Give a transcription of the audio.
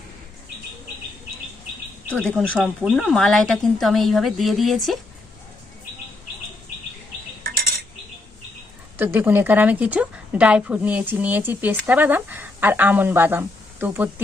তো দেখুন সম্পূর্ণ মালাইটা কিন্তু আমি এইভাবে দিয়ে দিয়েছি। তো দেখুন এখানে আমি কিছু ড্রাই ফ্রুট নিয়েছি পেস্তা বাদাম আর আমন্ড বাদাম। তো উপর